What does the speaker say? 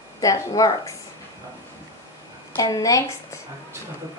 That works. And next.